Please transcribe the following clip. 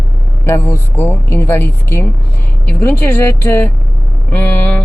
na wózku inwalidzkim i w gruncie rzeczy.